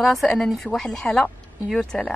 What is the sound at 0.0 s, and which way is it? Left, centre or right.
Speech, centre.